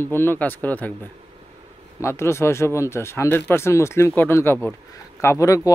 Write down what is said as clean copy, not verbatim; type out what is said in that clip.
সম্পূর্ণ কাজ করা থাকবে। মাত্র 650, 100% মুসলিম কটন কাপড়। কাপড়ের।